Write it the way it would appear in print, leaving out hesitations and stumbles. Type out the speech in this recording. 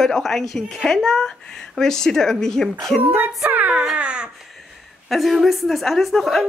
Auch eigentlich in den Keller, aber jetzt steht er irgendwie hier im Kinderzimmer. Also wir müssen das alles noch irgendwie.